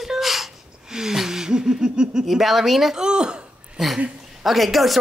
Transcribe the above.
You ballerina? Ooh. Okay, go.